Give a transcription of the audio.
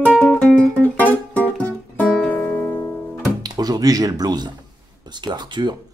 Aujourd'hui, j'ai le blues. Parce que Arthur,